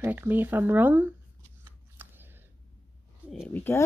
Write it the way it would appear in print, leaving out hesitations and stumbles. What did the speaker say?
Correct me if I'm wrong. There we go.